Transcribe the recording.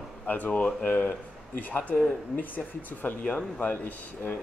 Also ich hatte nicht sehr viel zu verlieren, weil ich